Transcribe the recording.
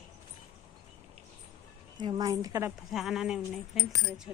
ఇక మా ఇంటికాడ చాలానే ఉన్నాయి ఫ్రెండ్స్.